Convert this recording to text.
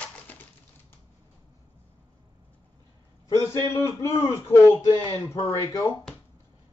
For the St. Louis Blues, Colton Parayko.